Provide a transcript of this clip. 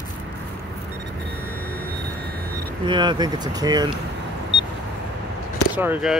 Yeah, I think it's a can. Sorry, guys.